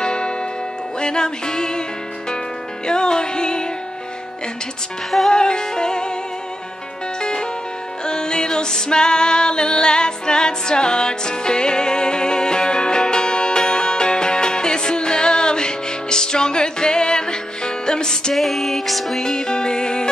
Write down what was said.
But when I'm here, you're here, and it's perfect. A little smile and last night starts to fade. This love is stronger than the mistakes we've made.